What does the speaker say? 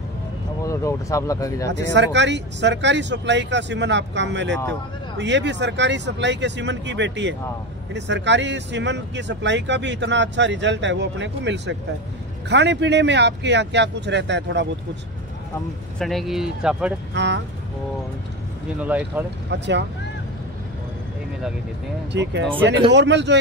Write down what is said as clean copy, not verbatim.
अब वो तो डॉक्टर साहब लगा के जाते हैं। सरकारी सप्लाई का सीमन आप काम में लेते हो, तो ये भी सरकारी सप्लाई के सीमन की बेटी है। हाँ। यानी सरकारी सीमन की सप्लाई का भी इतना अच्छा रिजल्ट है वो अपने को मिल सकता है। खाने पीने में आपके यहाँ क्या कुछ रहता है, थोड़ा बहुत कुछ? हम चने की चापड़, हाँ, और जिनोलाई खड़, अच्छा, यही मिला के देते हैं। ठीक है, यानी नॉर्मल जो।